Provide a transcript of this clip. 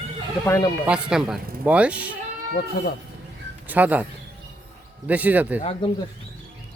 এটা 5 number. 5 number. বয়স? 6 দাঁত। 6 দাঁত, দেশি জাতের। একদম দেশি।